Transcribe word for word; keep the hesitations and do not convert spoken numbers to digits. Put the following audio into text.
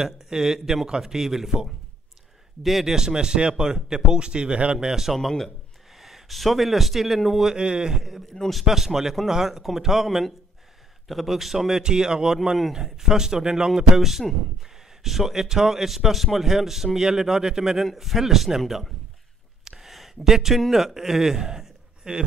Eh, demokrati ville få. Det er det som jeg ser på det positive her at vi er så mange. Så vil jeg stille noe, eh, noen spørsmål. Jeg kunne ha kommentarer, men det er brukt så mye tid av rådmannen først, og den lange pausen. Så jeg tar et spørsmål her som gjelder da dette med den fellesnemnda. Det tynne eh, eh,